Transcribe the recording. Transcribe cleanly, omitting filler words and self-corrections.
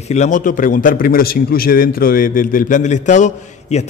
La moto, preguntar primero si incluye dentro del plan del Estado y hasta